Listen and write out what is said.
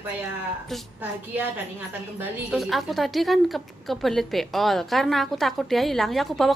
Supaya bahagia dan ingatan kembali. Terus aku tadi kan kebelit beol karena aku takut dia hilang, ya aku bawa.